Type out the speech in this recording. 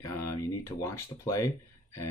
You need to watch the play.